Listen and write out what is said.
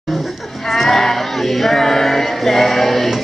Happy birthday.